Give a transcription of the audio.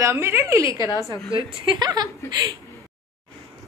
मेरे लिए लेकर आओ सब कुछ।